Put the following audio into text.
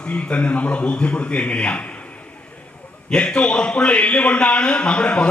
തന്നെ നമ്മളെ ബോധ്യപ്പെടുത്തിയ എങ്ങനെയാണ്? ഏറ്റവും ഉറപ്പുള്ള എല്ല് കൊണ്ടാണ് നമ്മുടെ.